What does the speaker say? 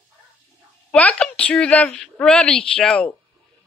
Welcome to the Freddy Show.